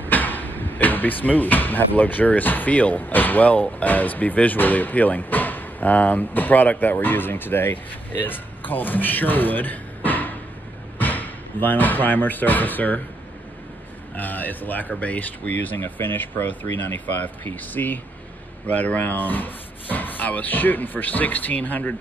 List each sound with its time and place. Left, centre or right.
0.0 s speech: left
14.1 s speech: left